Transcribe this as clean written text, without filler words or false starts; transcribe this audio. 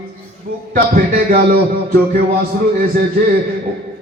বুকটা ফেটে গেল, চোখে অশ্রু এসেছে।